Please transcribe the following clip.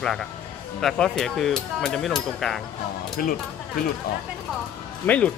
หลักๆอ่ะแต่ข้อเสียคือมันจะไม่ลงตรงกลาง อ๋อคือหลุดออก ไม่หลุด